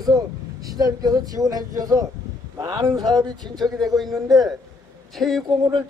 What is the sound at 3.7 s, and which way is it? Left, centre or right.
Speech, centre.